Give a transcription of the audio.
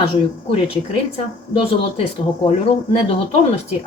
Курячі крильця до золотистого кольору, не до готовності,